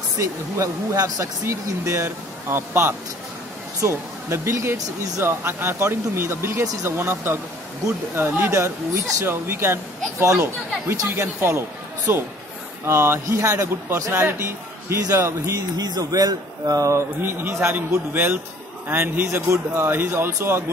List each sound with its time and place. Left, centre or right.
0.2 s a man's voice: right
8.5 s a man's voice: right
16.9 s a man's voice: right